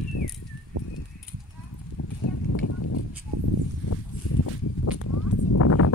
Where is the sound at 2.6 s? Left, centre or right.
Left.